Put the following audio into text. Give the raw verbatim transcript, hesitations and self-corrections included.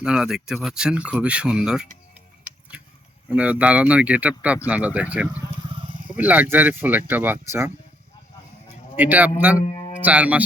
আপনারা দেখতে পাচ্ছেন খুবই সুন্দর, মানে দাঁড়ানোর গেট আপটা আপনারা দেখেন, খুবই লাক্সারি ফুল একটা বাচ্চা। এটা আপনার চার মাস।